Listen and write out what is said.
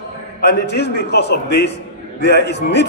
And it is because of this, there is need.